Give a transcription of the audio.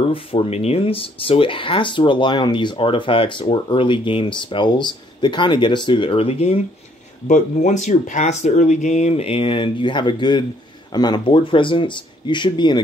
For minions, so it has to rely on these artifacts or early game spells that kind of get us through the early game. But once you're past the early game and you have a good amount of board presence, you should be in a